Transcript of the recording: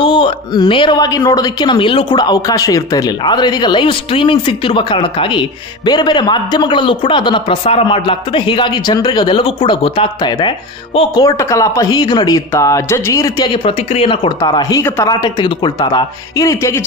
ನೇರವಾಗಿ ನೋಡೋದಕ್ಕೆ ನಮ್ಗೆ ಎಲ್ಲೂ ಕೂಡ ಅವಕಾಶ ಇರ್ತಾ ಇರಲಿಲ್ಲ. ಆದರೆ ಇದೀಗ ಲೈವ್ ಸ್ಟ್ರೀಮಿಂಗ್ ಸಿಗ್ತಿರುವ ಕಾರಣಕ್ಕಾಗಿ ಬೇರೆ ಬೇರೆ ಮಾಧ್ಯಮಗಳಲ್ಲೂ ಕೂಡ ಅದನ್ನು ಪ್ರಸಾರ ಮಾಡಲಾಗ್ತದೆ. ಹೀಗಾಗಿ ಜನರಿಗೆ ಅದೆಲ್ಲವೂ ಕೂಡ ಗೊತ್ತಾಗ್ತಾ ಇದೆ. ಓ, ಕೋರ್ಟ್ ಕಲಾಪ ಹೀಗೆ ನಡೆಯುತ್ತಾ, ಜಡ್ಜ್ ಈ ರೀತಿಯಾಗಿ ಪ್ರತಿಕ್ರಿಯೆಯನ್ನು ಕೊಡ್ತಾರಾ, ಹೀಗೆ ತರಾಟೆಗೆ ತೆಗೆದುಕೊಳ್ತಾರಾ, ಈ ರೀತಿಯಾಗಿ.